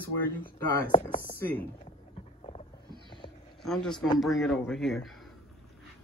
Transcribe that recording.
Where you guys can see. I'm just going to bring it over here.